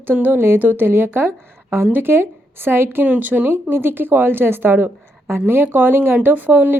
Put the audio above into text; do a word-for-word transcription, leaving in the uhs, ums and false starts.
ఉందో లేదో తెలియక అందుకే సైడ్కి నుంచొని నిధికి కాల్ చేస్తాడు. అన్నయ్య కాలింగ్ అంటూ ఫోన్.